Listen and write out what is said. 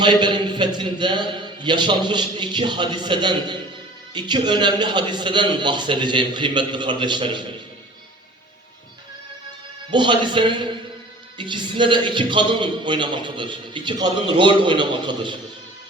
Hayber'in fethinde yaşanmış iki hadiseden, iki önemli hadiseden bahsedeceğim kıymetli kardeşlerim. Bu hadisenin ikisinde de iki kadın oynamaktadır. İki kadın rol oynamaktadır.